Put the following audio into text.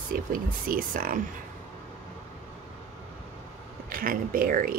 See if we can see some. They're kind of buried.